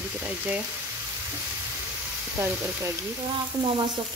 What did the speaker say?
Dikit aja ya. Kita aduk-aduk lagi. Sekarang aku mau masuk.